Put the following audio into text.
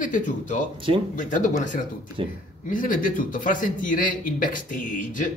Piaciuto? Sì. Intanto buonasera a tutti. Sì. Mi sarebbe piaciuto far sentire il backstage.